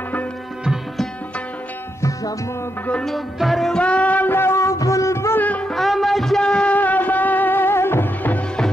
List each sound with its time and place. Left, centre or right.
2.0 s music: left
3.1 s music: centre
3.7 s music: centre
4.4 s music: left
5.4 s music: left
5.7 s music: centre; by 8.4 s left